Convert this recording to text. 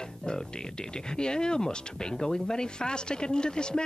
Oh, dear, dear, dear. You must have been going very fast to get into this mess.